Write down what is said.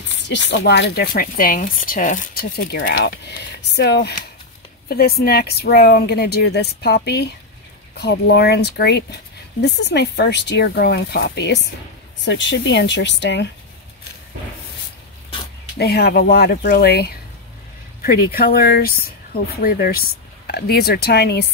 It's just a lot of different things to figure out. So for this next row, I'm going to do this poppy called Lauren's Grape. This is my first year growing poppies, so it should be interesting. They have a lot of really pretty colors. Hopefully these are tiny.